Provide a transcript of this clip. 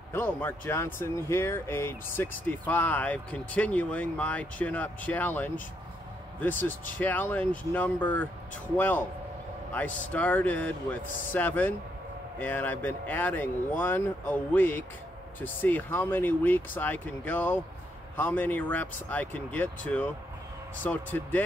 Hello, Mark Johnson here, age 65, continuing my Chin-Up Challenge. This is challenge number 12. I started with 7 and I've been adding one a week to see how many weeks I can go, how many reps I can get to. So today